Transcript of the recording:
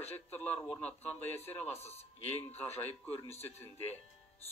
Прожекторлар орнатқандай әсер аласыз. Ең ғажайып көрінісі түнде.